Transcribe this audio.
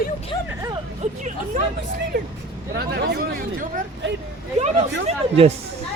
You can. No Muslim. Brother, you YouTuber? You're Muslim. Yes.